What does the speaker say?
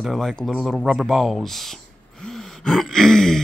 They're like little rubber balls.